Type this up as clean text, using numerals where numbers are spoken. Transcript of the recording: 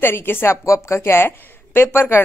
तरीके से आपको आपका क्या है पेपर करना।